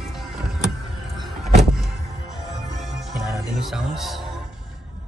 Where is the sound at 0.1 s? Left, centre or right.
Centre.